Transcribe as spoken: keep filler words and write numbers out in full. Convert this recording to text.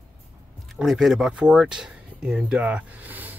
Only paid a buck for it, and uh,